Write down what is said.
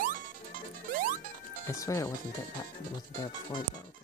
I swear it wasn't there before though.